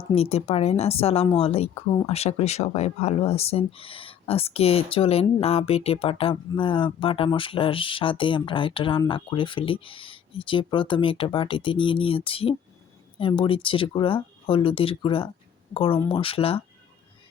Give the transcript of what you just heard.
নিতে পারেন। আসসালামু আলাইকুম, আশা করি সবাই ভালো আছেন। আজকে চলেন না বেটে বাটা মশলার সাথে আমরা একটা রান্না করে ফেলি। এই যে প্রথমে একটা বাটিতে নিয়ে নিয়েছি মরিচের গুঁড়া, হলুদের গুঁড়া, গরম মশলা।